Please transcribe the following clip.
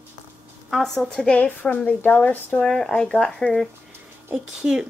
Also today from the dollar store, I got her a cute